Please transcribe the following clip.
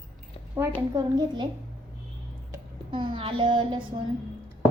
वाटण करून घेतले, आलं, लसूण.